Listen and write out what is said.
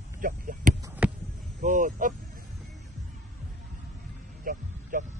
Jump, jump. Good. Up. Jump, jump.